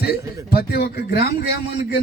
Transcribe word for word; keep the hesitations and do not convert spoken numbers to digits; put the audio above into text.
ప్రతి ఒక్క గ్రామ గ్రామానికి.